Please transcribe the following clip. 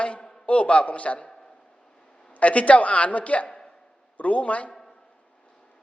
โอ้บ่าวของฉัน ไอ้ที่เจ้าอ่านเมื่อกี้ รู้ไหม?